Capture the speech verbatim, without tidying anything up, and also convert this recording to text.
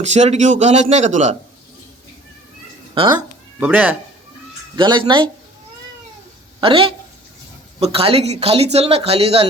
Shirt घेऊ घालायचं नाही का तुला? हा बबड्या, घालायचं नाही? अरे मग खाली खाली चल ना, खाली घाल.